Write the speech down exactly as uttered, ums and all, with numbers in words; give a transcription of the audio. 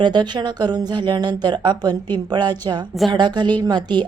प्रदक्षिणा करून झाल्यानंतर आपण पिंपळाच्या झाडाखालील माती.